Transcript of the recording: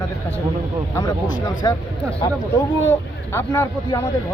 কাছে আমরা বসলাম স্যার, তবুও আপনার প্রতি আমাদের।